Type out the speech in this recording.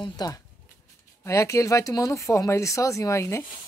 Como tá. Aí aqui ele vai tomando forma, ele sozinho aí, né?